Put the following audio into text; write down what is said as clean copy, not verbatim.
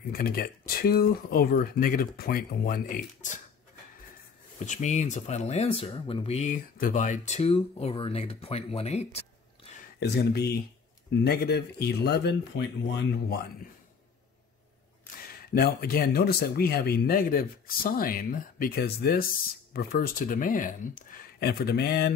You're going to get 2 over negative 0.18, which means the final answer when we divide 2 over negative 0.18 is going to be negative 11.11. Now, again, notice that we have a negative sign because this refers to demand, and for demand,